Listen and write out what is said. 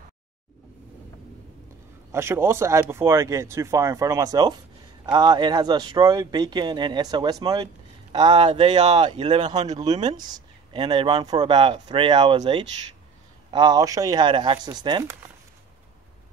I should also add, before I get too far in front of myself, it has a strobe, beacon, and SOS mode. They are 1100 lumens and they run for about 3 hours each. I'll show you how to access them.